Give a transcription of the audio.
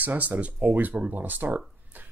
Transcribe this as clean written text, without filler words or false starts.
That is always where we want to start.